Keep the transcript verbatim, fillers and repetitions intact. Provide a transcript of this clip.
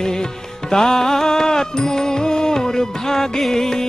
তাত মোৰ ভাগেই।